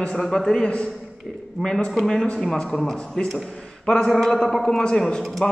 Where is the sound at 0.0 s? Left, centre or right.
Centre.